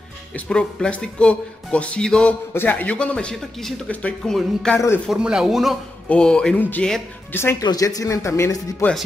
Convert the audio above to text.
Es puro plástico cocido. O sea, yo cuando me siento aquí siento que estoy como en un carro de Fórmula 1 o en un jet. Ya saben que los jets tienen también este tipo de asientos.